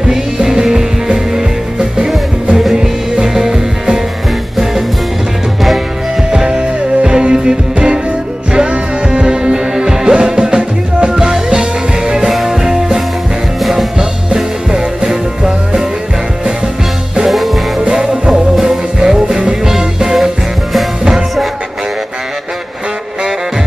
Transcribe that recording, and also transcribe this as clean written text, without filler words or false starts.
Be good to me. Baby, you didn't even try. Well, make it alright. From Monday morning till Friday night. Oh, those lonely weekends.